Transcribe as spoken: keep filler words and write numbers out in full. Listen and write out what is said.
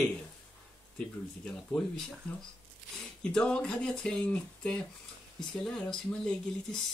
Det beror lite grann på hur vi känner oss. Idag hade jag tänkt eh, vi ska lära oss hur man lägger lite.